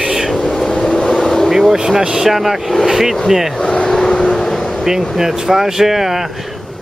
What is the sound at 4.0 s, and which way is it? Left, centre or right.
Vehicle, left.